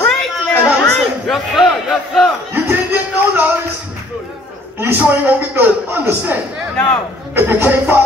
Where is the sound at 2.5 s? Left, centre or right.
Right.